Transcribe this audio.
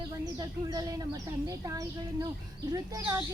ಬಂದಿದ್ದ ಕೂಡಲೇ ನಮ್ಮ ತಂದೆ ತಾಯಿಗಳನ್ನು ವೃದ್ಧರಾಗಿ.